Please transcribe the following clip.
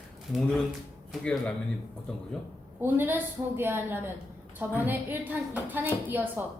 그럼 오늘은 소개할 라면이 어떤 거죠? 오늘은 소개할 라면 저번에 1탄, 2탄에 이어서.